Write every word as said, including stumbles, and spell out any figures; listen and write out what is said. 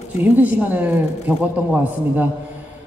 좀 힘든 시간을 겪었던 것 같습니다.